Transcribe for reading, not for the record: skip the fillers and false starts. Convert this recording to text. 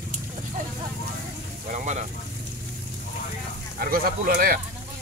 Barang mana? Harga 10 lah ya.